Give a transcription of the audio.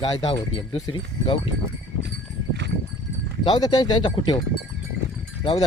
गाय धावती एक दुसरी गावठी. जाऊ द्या त्यांच्या त्यांच्या कुठे हो, जाऊ द्या.